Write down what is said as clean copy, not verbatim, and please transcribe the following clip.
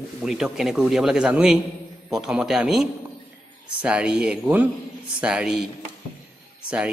গুণিতক কেনেকৈ উলিয়াব লাগে জানোৱেই। প্ৰথমতে আমি 4 এগুণ 4, 4।